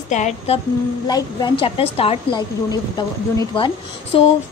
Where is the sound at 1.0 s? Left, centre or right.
Centre.